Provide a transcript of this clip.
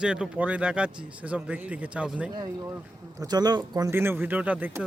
একটু পরে দেখাচ্ছি সেসব ব্যক্তিকে, চাপ নেই। তো চলো কন্টিনিউ ভিডিওটা দেখতে।